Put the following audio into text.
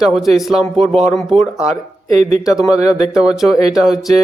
হচ্ছে ইসলামপুর বহরমপুর। আর এই দিকটা তোমরা যেটা দেখতে পাচ্ছ এইটা হচ্ছে